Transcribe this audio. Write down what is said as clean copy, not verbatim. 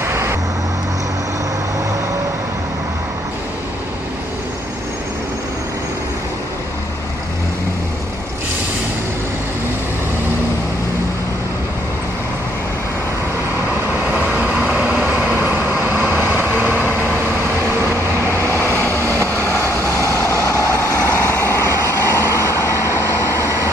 (no speech)